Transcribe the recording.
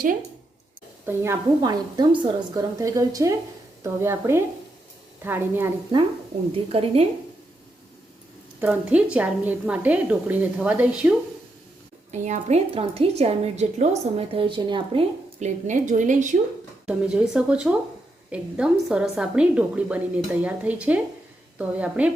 છે. તો અહીંયા આપણું પાણી એકદમ સરસ ગરમ થઈ ગયું છે. તો હવે આપણે થાળીને આ રીતના ઊંધી કરીને 3થી 4 મિનિટ માટે ઢોકળીને થવા દઈશું. અહીંયા આપણે 3થી 4 મિનિટ જેટલો સમય થયો છે અને આપણે પ્લેટને જોઈ લઈશું. તમે જોઈ શકો છો, એકદમ સરસ આપણી ઢોકળી બનીને તૈયાર થઈ છે. તો હવે આપણે